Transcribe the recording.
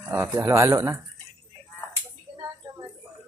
Oh, halo-halo na.